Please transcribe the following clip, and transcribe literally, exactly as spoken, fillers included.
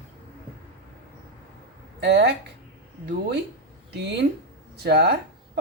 এক, দুই, তিন, চার।